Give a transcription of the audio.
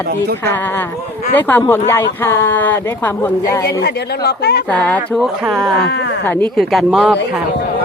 สดีค่ะ ด้วยความห่วงใยค่ะ ด้วยความห่วงใย เย็นค่ะเดี๋ยวเรารอแป๊บ สาธุค่ะ ค่ะนี่คือการมอบค่ะ